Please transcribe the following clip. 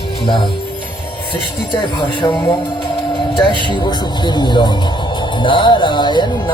না, সৃষ্টি চায় ভারসাম্য, চায় শিব শক্তির মিলন। নারায়ণ।